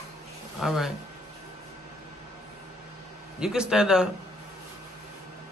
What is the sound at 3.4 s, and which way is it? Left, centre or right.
Speech, centre.